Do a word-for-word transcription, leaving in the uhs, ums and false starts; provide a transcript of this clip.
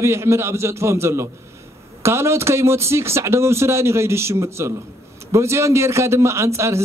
ኣብይ ኣሕመድ ኣብ ዘጥፎም ዘሎ ካልኦት ከይሞትሲ ክሳዕ ደቡብ ሱዳን ይኸይድ ይሽምት ዘሎ በዚኦም ጌርካ ድማ ኣንጻር።